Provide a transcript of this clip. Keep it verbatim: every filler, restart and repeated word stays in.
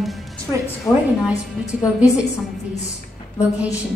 Trips organized for you to go visit some of these locations.